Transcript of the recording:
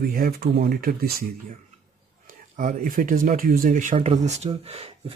We have to monitor this area. Or if it is not using a shunt resistor, if